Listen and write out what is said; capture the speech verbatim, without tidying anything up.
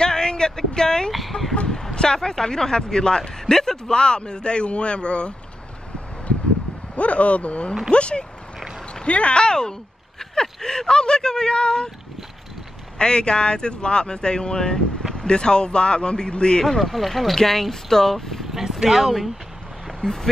Gang at the gang. Shy, first off, you don't have to get locked. This is Vlogmas day one, bro. What the other one? What's she? Here I oh. I'm looking for y'all. Hey guys, it's Vlogmas day one. This whole vlog gonna be lit. Hold on, hold on, hold on. Gang stuff. You feel Let's go. me? You feel